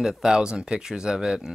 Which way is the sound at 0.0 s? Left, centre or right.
Centre.